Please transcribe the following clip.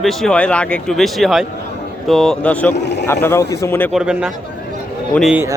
বেশি হয়, রাগ একটু বেশি হয়। তো দর্শক আপনারাও কিছু মনে করবেন না, উনি।